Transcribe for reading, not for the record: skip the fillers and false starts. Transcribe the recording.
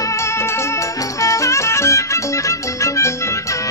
(no speech)